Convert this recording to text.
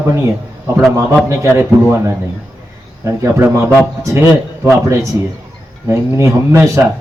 બનીએ, આપણા મા બાપને ક્યારેય ભૂલવાના નહીં, કારણ કે આપણા મા બાપ છે તો આપણે છીએ ને એમની હંમેશા.